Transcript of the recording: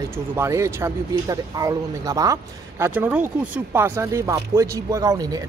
ကြိုဆိုပါရစေ။ ချန်ပီယံပြည်သက်တဲ့အားလုံးမင်္ဂလာပါ။ဒါကျွန်တော်တို့အခု Super Sunday မှာပွဲကြီးပွဲကောင်းနေနဲ့